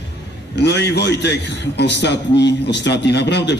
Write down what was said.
No i Wojtek, ostatni, naprawdę.